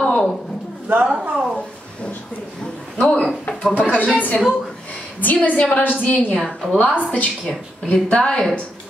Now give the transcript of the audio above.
Здорово. Ну, покажите. Дина, с днем рождения. Ласточки летают.